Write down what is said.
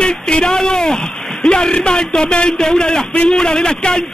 Tirado y Armando Méndez, una de las figuras de la cancha.